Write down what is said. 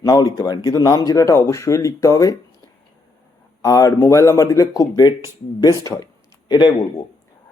নাও লিখতে পারেন, কিন্তু নাম জেলাটা অবশ্যই লিখতে হবে। আর মোবাইল নাম্বার দিলে খুব বেস্ট হয়, এটাই বলবো।